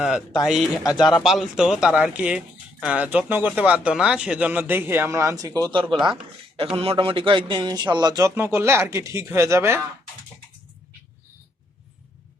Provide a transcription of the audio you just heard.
তাই যারা পালতো তারা আর কি যত্ন করতে পারতো না, সেজন্য দেখে আমরা আনছি কবুতরগুলা। এখন মোটামুটি কয়েকদিন ইনশাল্লাহ যত্ন করলে আর কি ঠিক হয়ে যাবে।